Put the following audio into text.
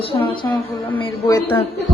বিছানা করলাম, মেয়ের বইয়ের।